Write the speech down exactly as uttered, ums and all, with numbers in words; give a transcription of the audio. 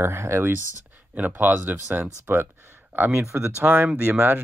At least in a positive sense. But I mean, for the time, the imagination